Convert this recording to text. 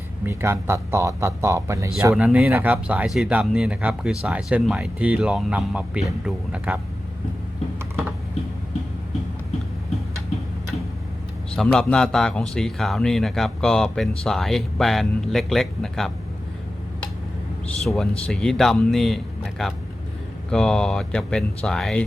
มีการตัดต่อเป็นระยะส่วนอันนี้นะครับสายสีดำนี่นะครับคือสายเส้นใหม่ที่ลองนำมาเปลี่ยนดูนะครับ สำหรับหน้าตาของสีขาวนี่นะครับก็เป็นสายแบนเล็กๆนะครับ ส่วนสีดำนี่นะครับ ก็จะเป็นสาย